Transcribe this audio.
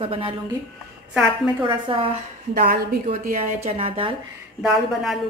बना लूँगी। साथ में थोड़ा सा दाल भिगो दिया है, चना दाल बना लूँगी।